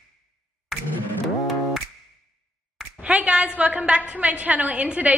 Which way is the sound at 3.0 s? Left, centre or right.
Right.